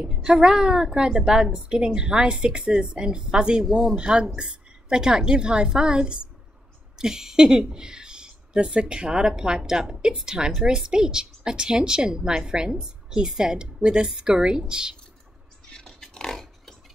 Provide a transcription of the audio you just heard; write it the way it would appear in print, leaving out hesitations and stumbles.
Hurrah! Cried the bugs, giving high sixes and fuzzy warm hugs. They can't give high fives. The cicada piped up, "It's time for a speech. Attention, my friends," he said with a screech.